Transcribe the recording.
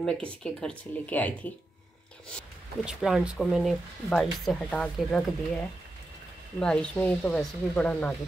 मैं किसी के घर से लेके आई थी। कुछ प्लांट्स को मैंने बारिश से हटा के रख दिया है। बारिश में ये तो वैसे भी बड़ा नाजुक।